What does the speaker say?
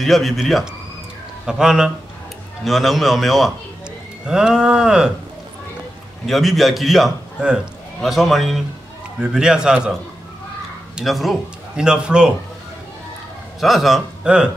Biblia. Hapana. Ni wanaume wameoa. Ah. Ndio bibi akilia. Unasoma nini? Biblia sasa. Ina flow. Ina flow. Sasa.